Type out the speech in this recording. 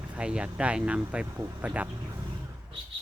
ใครอยากได้นำไปปลูกประดับ